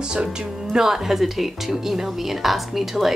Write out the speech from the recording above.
So do not hesitate to email me and ask me to